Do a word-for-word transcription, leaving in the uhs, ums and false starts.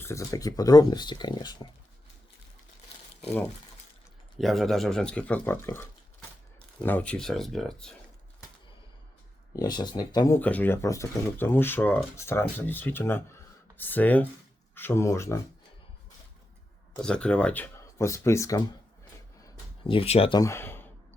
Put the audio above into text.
За такі подробності, конечно. Ну, я вже даже в женских прокладках научився разбираться. Я сейчас не к тому кажу, я просто кажу к тому, що стараємося действительно все, що можна, закривати по спискам дівчатам.